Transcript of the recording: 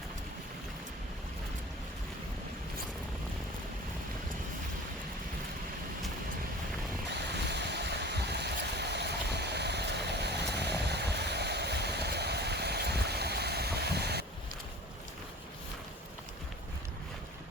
(no speech)